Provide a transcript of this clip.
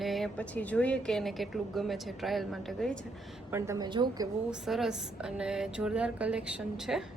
પછી જોઈએ કે એને કેટલું ગમે છે. ટ્રાયલ માટે ગઈ છે, પણ તમે જોવો કે બહુ સરસ અને જોરદાર કલેક્શન છે.